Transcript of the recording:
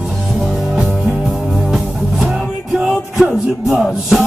Tell me called Crazy Bus.